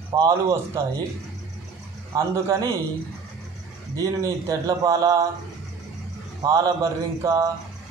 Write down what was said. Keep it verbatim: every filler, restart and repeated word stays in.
పాలు వస్తాయి. అందుకని దీనిని తెడ్లపాల, పాల బర్రింక.